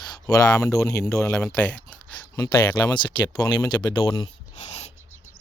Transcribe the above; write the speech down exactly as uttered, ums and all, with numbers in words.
เวลามันโดนหินโดนอะไรมันแตก มันแตกแล้วมันสะเก็ดพวกนี้มันจะไปโดน